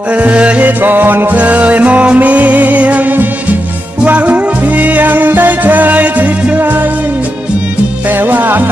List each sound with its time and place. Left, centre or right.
0.1 s music: centre
8.1 s music: right